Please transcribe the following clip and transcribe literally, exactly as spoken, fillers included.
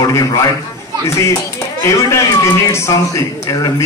Him, right? You see, every time if you need something, as a